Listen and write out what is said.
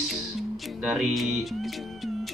Dari.